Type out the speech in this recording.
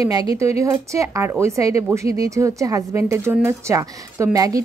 Maggi তৈরি হচ্ছে, আর ওই সাইডে বসিয়ে দিয়েছে হচ্ছে হাজব্যান্ডের জন্য চা। তো ম্যাগি।